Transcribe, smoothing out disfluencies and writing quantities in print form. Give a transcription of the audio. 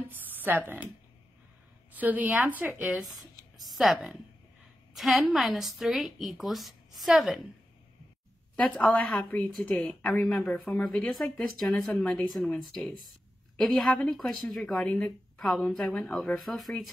7. So the answer is 7. 10 minus 3 equals 7. That's all I have for you today. And remember, for more videos like this, join us on Mondays and Wednesdays. If you have any questions regarding the problems I went over, feel free to